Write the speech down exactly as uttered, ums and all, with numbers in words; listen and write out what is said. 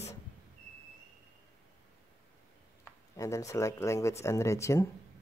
And then select language and region.